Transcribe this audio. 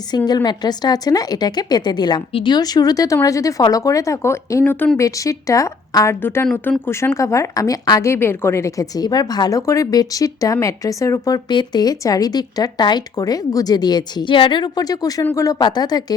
Single ম্যাট্রেসটা আছে না, এটাকে পেতে দিলাম। ভিডিওর শুরুতে তোমরা যদি ফলো করে থাকো, এই নতুন বেডশিটটা আর দুটা নতুন কুশন কাভার আমি আগেই বের করে রেখেছি। এবার ভালো করে বেডশিটটা ম্যাট্রেসের উপর পেতে চারিদিকটা টাইট করে গুজে দিয়েছি। চেয়ারের উপর যে কুশনগুলো পাতা থাকে